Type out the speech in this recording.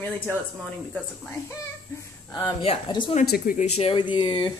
Really tell it's morning because of my hair. Yeah, I just wanted to quickly share with you.